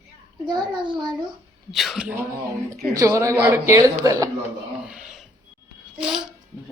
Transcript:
ಜೋರಾಗಿ ಮಾಡು. ಜೋರಾಗಿ ಮಾಡು, ಕೇಳಿಸ್ತಲ್ಲ. ಇಲ್ಲ ಅಲ್ಲ.